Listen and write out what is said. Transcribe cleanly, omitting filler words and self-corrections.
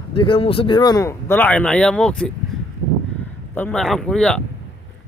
Haddii kale Muuse Bixi baanu dalacaynaa ayaa moogti. Tan maxaan kuriya.